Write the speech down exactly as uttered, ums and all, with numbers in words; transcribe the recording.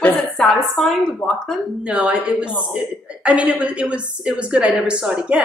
Was it satisfying to block them? No, I, it was, Oh. it, I mean, it was, it was, it was good. I never saw it again.